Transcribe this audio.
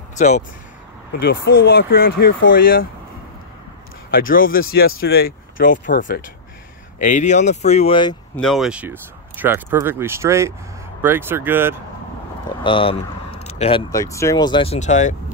So we'll do a full walk around here for you. I drove this yesterday, drove perfect. 80 on the freeway, no issues. Track's perfectly straight, brakes are good. It had like steering wheel's nice and tight.